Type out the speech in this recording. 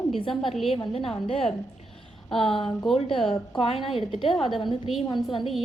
டிசம்பர்லேயே வந்து நான் வந்து கோல்டு காயினாக எடுத்துகிட்டு அதை வந்து 3 மந்த்ஸ் வந்து.